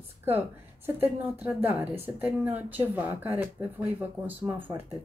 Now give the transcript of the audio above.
Că se termină o trădare, se termină ceva care pe voi vă consuma foarte